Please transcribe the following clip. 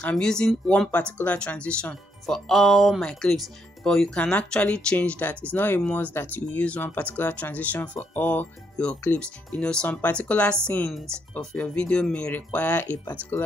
I'm using one particular transition for all my clips, but you can actually change that. It's not a must that you use one particular transition for all your clips. You know, some particular scenes of your video may require a particular